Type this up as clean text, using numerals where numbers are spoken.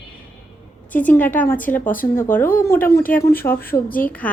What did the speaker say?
চিচিঙ্গাটা আমার ছেলে পছন্দ করে, ও মোটামুটি এখন সব সবজি খায়।